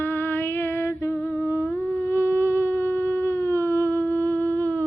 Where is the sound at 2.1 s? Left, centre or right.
Left.